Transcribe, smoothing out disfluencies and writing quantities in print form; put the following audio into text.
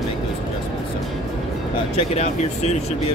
Make those adjustments. So check it out here soon. It should be